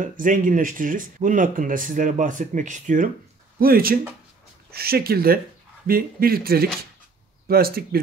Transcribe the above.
zenginleştiririz? Bunun hakkında sizlere bahsetmek istiyorum. Bunun için şu şekilde bir 1 litrelik plastik bir